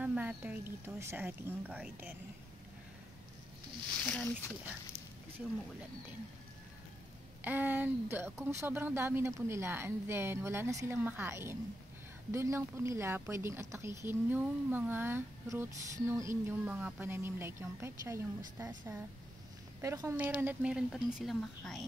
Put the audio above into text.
Matter dito sa ating garden. Marami sila kasi umuulan din. And kung sobrang dami na po nila and then wala na silang makain, doon lang po nila pwedeng atakihin yung mga roots ng inyong mga pananim like yung petsa, yung mustasa. Pero kung meron at meron pa rin silang makakain,